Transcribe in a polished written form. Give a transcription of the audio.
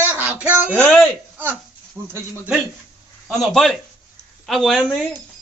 રાખે આવે. એ આ, ભૂલ થઈ ગઈ મને. મેલ. આનો ભાઈ આ વયને.